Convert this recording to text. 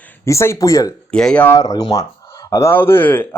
இசை புயல் ஏஆர் ரகுமான். அதாவது